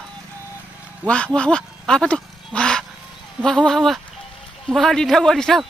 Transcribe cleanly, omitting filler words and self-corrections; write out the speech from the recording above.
Wah, wah, wah, apa tuh? Wah, wah, wah, wah. Wadidaw, wadidaw.